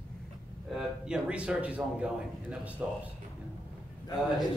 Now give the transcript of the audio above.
Yeah, research is ongoing. It never stops. You know?